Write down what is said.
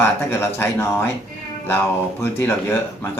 ถ้าเกิดเราใช้น้อย เราพื้นที่เราเยอะมัน